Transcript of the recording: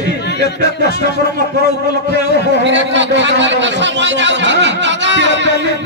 ଏତେ କଷ୍ଟକର ମକର ଉପଲକ୍ଷେ। ଓହୋ। ସମୟ ଯାଉଛି।